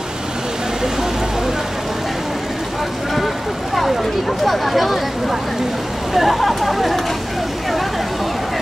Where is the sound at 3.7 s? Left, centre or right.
Centre.